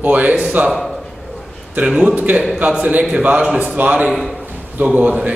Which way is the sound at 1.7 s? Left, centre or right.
Right.